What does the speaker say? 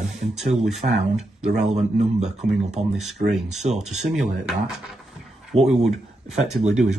Until we found the relevant number coming up on this screen. So to simulate that, what we would effectively do is